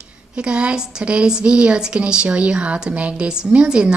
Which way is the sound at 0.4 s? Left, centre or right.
Centre.